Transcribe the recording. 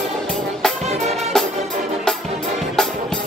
(no speech)